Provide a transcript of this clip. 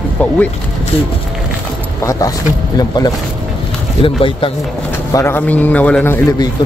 Pauwi. Kasi pakataas na. Ilang palap. Ilang baitang. Para kaming nawala ng elevator.